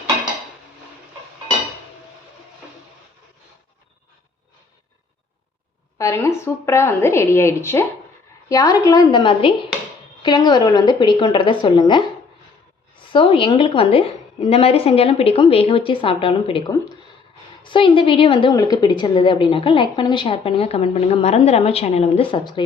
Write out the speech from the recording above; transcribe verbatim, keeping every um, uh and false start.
பாருங்கள், சூப்பராக வந்து ரெடி ஆயிடுச்சு. யாருக்கெல்லாம் இந்த மாதிரி கிழங்கு வறுவல் வந்து பிடிக்குன்றதை சொல்லுங்கள். ஸோ எங்களுக்கு வந்து இந்த மாதிரி செஞ்சாலும் பிடிக்கும், வேக வச்சு சாப்பிட்டாலும் பிடிக்கும். ஸோ இந்த வீடியோ வந்து உங்களுக்கு பிடிச்சிருந்தது அப்படின்னாக்கா லைக் பண்ணுங்கள், ஷேர் பண்ணுங்கள், கமெண்ட் பண்ணுங்கள். மறந்துடாமல் சேனலை வந்து சப்ஸ்கிரைப்.